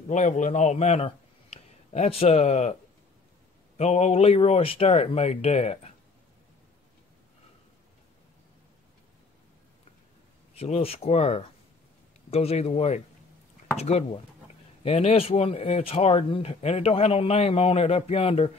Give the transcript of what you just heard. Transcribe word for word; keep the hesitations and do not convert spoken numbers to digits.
Level in all manner. That's uh, oh, old Leroy Starrett made that. It's a little square. Goes either way. It's a good one. And this one, it's hardened, and it don't have no name on it up yonder.